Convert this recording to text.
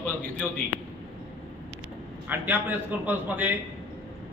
घेतली होती आणि त्या प्रेस कॉन्फरन्समध्ये.